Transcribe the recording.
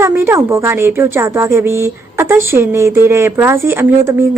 မီးတောင်ပေါ်ကနေပြုတ်ကျသွားခဲ့ပြီးအသက်ရှင်နေသေးတဲ့ဘရာဇီးအမျိုးသမီး။